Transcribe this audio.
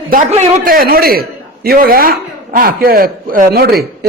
ದಾಖಲೆ ಇರುತ್ತೆ ನೋಡಿ ಇವಾಗ. ನೋಡ್ರಿ.